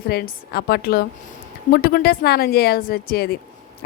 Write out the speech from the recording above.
Friends. అప్పట్లో ముట్టుకుంటే స్నానం చేయాల్సి వచ్చేది.